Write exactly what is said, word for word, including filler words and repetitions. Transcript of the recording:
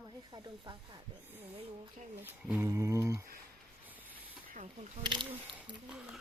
มันคล้ายๆโดนฟ้าผ่าแต่หนูไม่รู้ใช่ไหม อืม ถามคนเขารู้หนูไม่รู้.